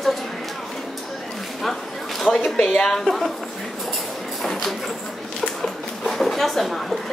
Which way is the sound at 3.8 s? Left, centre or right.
Centre.